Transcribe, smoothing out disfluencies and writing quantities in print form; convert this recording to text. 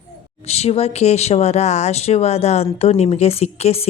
ಶಿವಕೇಶವರ ಆಶೀರ್ವಾದ ಅಂತೂ ನಿಮಗೆ ಸಿಕ್ಕೇ.